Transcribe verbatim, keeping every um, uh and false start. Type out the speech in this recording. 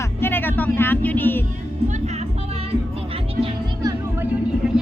ยังไงก็ต้องถามอยู่ดี ก็ถามเพราะว่าสิถามเป็นหยังในเมื่อรู้ว่าอยู่นี่ก็